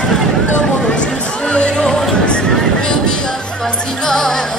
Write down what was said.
Como dos luceros me habían fascinado.